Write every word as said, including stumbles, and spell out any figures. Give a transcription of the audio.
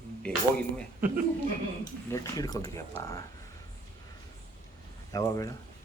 ಏ ಹೋಗಿ, ಇನ್ನುವೇ ನೆಟ್ ಹಿಡ್ಕೋಗಿರಿಯಪ್ಪ. ಯಾವ ಬೇಡ.